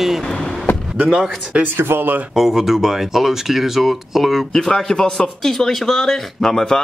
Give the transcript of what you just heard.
De nacht is gevallen over Dubai. Hallo ski resort. Hallo. Je vraagt je vast af: Ties, waar is je vader? Nou, mijn vader.